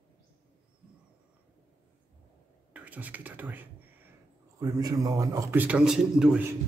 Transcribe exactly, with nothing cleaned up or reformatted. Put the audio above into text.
Durch das Gitter durch. Römische Mauern, auch bis ganz hinten durch.